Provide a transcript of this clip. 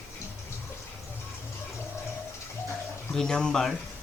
2 number.